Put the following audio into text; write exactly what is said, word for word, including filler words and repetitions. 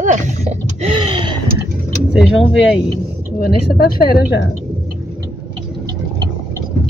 Vocês vão ver aí. Vanessa tá fera já.